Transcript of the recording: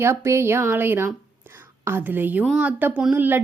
பேயா அலைகிறான். அதுலேயும் அத்தை பொண்ணு.